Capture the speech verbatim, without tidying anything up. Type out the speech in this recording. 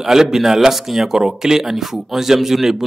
Ale binna LASK ɲɛkɔrɔ kelen ani fu, onzième journée.